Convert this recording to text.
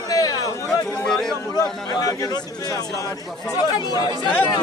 Katwongere kulwana n'eddoboozi, tusaasira abantu baffe.